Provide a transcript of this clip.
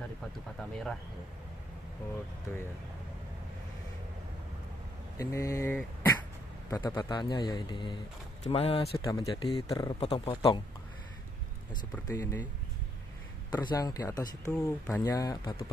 Dari batu bata merah ya. Oh gitu ya. Ini bata-batanya ya ini. Cuma sudah menjadi terpotong-potong ya, seperti ini. Terus yang di atas itu banyak batu.